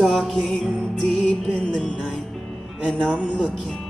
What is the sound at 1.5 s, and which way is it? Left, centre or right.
Music, centre.